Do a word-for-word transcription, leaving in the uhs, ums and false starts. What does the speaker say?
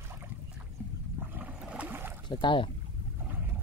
Sa tayo.